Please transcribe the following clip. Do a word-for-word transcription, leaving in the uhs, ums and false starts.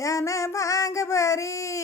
अन भांग भरी.